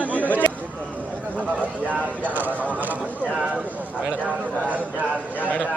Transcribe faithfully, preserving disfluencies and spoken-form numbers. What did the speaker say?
Madam.